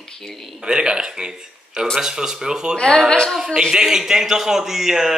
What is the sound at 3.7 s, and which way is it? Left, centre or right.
A man's voice, centre.